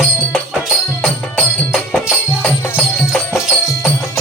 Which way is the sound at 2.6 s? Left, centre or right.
Left.